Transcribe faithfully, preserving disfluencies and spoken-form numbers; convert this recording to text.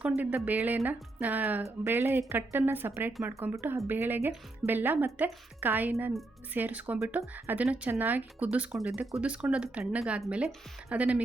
ಕೊಂಡಿದ್ದ ಬೇಳೆನ, ಬೇಳೆ ಕಟ್ಟನ್ನು ಸಪ್ರೇಟ್ ಮಾಡ್ಕೊಂಬಿಟ್ಟು ಆ ಬೇಳೆಗೆ ಬೆಲ್ಲ ಮತ್ತು ಕಾಯಿನ ಸೇರಿಸ್ಕೊಂಬಿಟ್ಟು ಅದನ್ನು ಚೆನ್ನಾಗಿ ಕುದಿಸ್ಕೊಂಡಿದ್ದೆ. ಕುದಿಸ್ಕೊಂಡು ಅದು ತಣ್ಣಗಾದಮೇಲೆ ಅದನ್ನು.